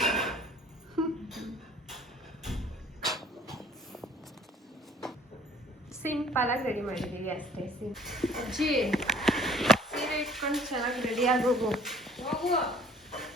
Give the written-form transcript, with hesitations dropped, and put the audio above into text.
ಸಿಂಪಲಾಗಿ ರೆಡಿ ಮಾಡಿದ್ದೀವಿ ಅಷ್ಟೇ. ಅಜ್ಜಿ, ಸೀರೆ ಇಟ್ಕೊಂಡು ಚೆನ್ನಾಗಿ ರೆಡಿ ಆಗೋಗು. ಹೋಗು.